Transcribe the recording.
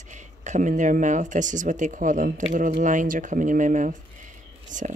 come in their mouth. This is what they call them. The little lines are coming in my mouth. So.